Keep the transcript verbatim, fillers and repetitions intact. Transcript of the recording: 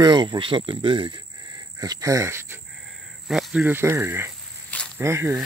Trail for something big has passed right through this area, right here.